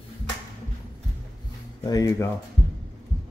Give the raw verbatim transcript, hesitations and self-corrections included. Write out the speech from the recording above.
There you go.